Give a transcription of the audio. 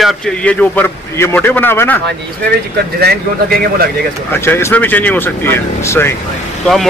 आप ये जो ऊपर ये मोटे बना हुआ है ना? हाँ जी, इसमें भी डिजाइन कौन सा कहेंगे वो लग जाएगा इसको। अच्छा, इसमें भी चेंजिंग हो सकती है। सही। तो आप।